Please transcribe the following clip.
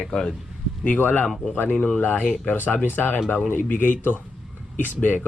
Record. Hindi ko alam kung kaninong lahi, pero sabi sa akin bago niya ibigay ito is.